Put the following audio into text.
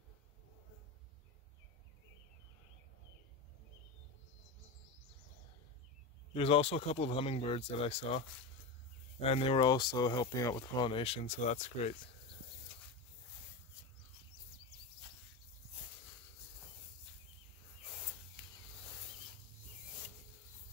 There's also a couple of hummingbirds that I saw, and they were also helping out with pollination, so that's great.